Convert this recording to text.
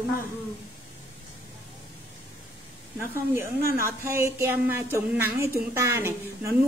Đúng rồi. Nó không những nó thay kem chống nắng cho chúng ta này, nó.